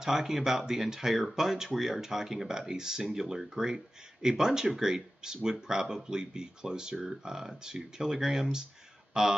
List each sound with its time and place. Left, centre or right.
0.0 s speech: centre